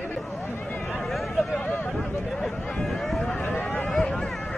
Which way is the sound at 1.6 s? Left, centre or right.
Left.